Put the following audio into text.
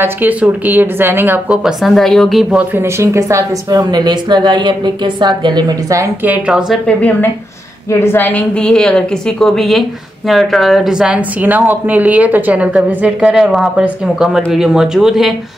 आज के सूट की ये डिज़ाइनिंग आपको पसंद आई होगी। बहुत फिनिशिंग के साथ इस पर हमने लेस लगाई है, एप्लिक के साथ गले में डिज़ाइन किया है, ट्राउज़र पे भी हमने ये डिज़ाइनिंग दी है। अगर किसी को भी ये डिज़ाइन सीना हो अपने लिए तो चैनल का विज़िट करें और वहाँ पर इसकी मुकम्मल वीडियो मौजूद है।